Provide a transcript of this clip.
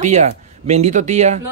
Tía, bendito tía.